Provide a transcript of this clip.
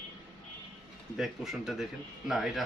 Back পোর্শনটা দেখেন না, এটা।